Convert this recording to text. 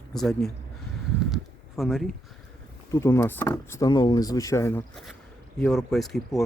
Задні фонарі. Тут у нас встановлений, звичайно, європейський порт.